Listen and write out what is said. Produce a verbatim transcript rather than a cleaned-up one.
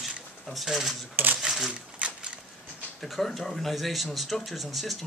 Of services across the group. The current organisational structures and systems.